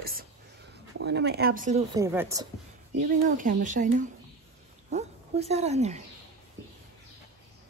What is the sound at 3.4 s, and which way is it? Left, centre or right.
Speech, right.